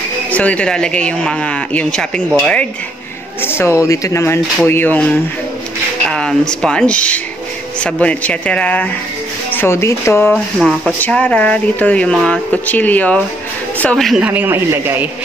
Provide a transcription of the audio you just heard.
So, dito lalagay yung chopping board. So, dito naman po yung sponge, sabon, etc. So, dito, mga kutsara, dito yung mga kutsilyo. Sobrang daming mailagay.